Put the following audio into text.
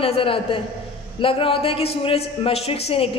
नज़र आता है, लग रहा होता है कि सूरज मशरिक से निकला।